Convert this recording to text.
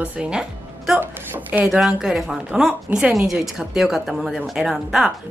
水ね。と、ドランクエレファントの2021買ってよかったものでも選んだ。